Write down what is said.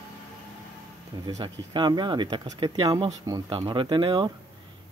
Entonces aquí cambian, ahorita casqueteamos, montamos retenedor.